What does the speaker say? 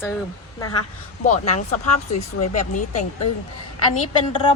เจิมนะคะเบาะหนังสภาพสวยๆ แบบนี้แต่งตึง อันนี้เป็นระ